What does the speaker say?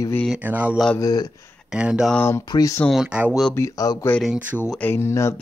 TV, and I love it. And pretty soon I will be upgrading to another.